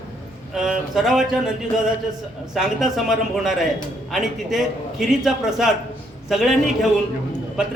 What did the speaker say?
सरावाच्या नंदीध्वजाचा सांगता समारंभ होणार आहे आणि तिथे खिरीचा प्रसाद सगळ्यांनी घेऊन पत्र.